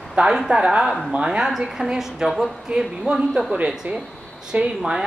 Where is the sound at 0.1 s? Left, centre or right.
Centre.